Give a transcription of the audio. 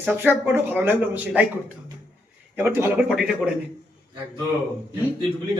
Subscribe করো, ভালো লাগলে অবশ্যই লাইক করতে হবে। এবার তুই ভালো করে পটিটা করে নে। একদম। এইটুকুনি।